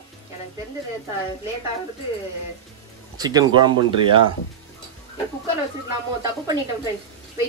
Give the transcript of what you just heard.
எனக்கு தெரிஞ்சது லேட் ஆகுறது. சிக்கன் குழம்புன்றியா? குக்கர்ல வச்சிருக்கலாமோ? தப்பு பண்ணிட்டேன் ஃப்ரெண்ட்ஸ்.